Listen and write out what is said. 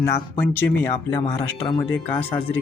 नागपंचमी आपल्या महाराष्ट्रामध्ये का साजरी?